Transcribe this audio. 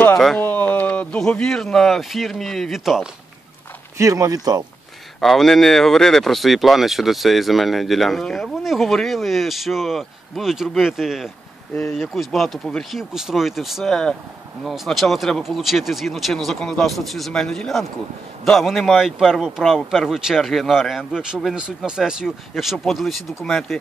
Так, Так? ну, договір на фірмі Вітал. Фірма Вітал. А вони не говорили про свої плани щодо цієї земельної ділянки? Вони говорили, що будуть робити якусь багатоповерхівку, строїти все. Ну, спочатку треба отримати згідно чинного законодавства цю земельну ділянку. Да, вони мають перше право першої черги на оренду, якщо винесуть на сесію, якщо подали всі документи.